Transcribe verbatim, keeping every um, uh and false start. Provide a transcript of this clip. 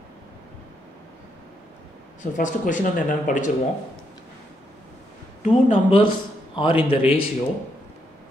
So first question வந்து என்னென்னு படிச்சிருவோம். Two numbers are in the ratio.